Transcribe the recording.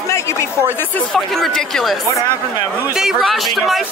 Met you before. This is fucking ridiculous. What happened, ma'am? Who is They rushed my